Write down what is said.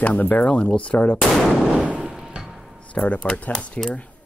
Down the barrel, and we'll start up our test here.